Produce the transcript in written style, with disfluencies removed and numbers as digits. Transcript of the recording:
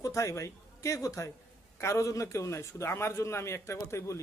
কোথায় ভাই, কে কোথায়? কারোর জন্য কেউ নাই, শুধু আমার জন্য আমি একটা কথাই বলি।